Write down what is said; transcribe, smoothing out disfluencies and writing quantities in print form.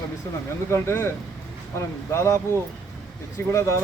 ఇస్తున్నాం. ఎందుకంటే మనం దాదాపు ఇచ్చి కూడా దాదాపు.